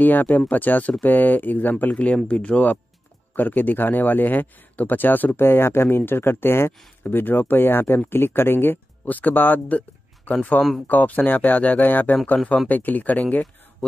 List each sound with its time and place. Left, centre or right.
0.0 s speech: left